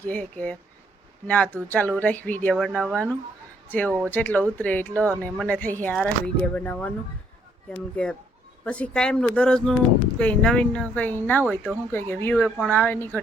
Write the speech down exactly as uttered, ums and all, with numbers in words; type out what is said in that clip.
કહે કે ના, તું ચાલુ રાખ વિડીયો બનાવવાનું, જેવો જેટલો ઉતરે એટલો. અને મને થઈ છે આરા વિડીયો બનાવવાનું, કેમ કે પછી કાયમનું દરરોજનું કંઈ નવીન કંઈ ના હોય તો શું કહે કે વ્યૂ એ પણ આવે નહીં.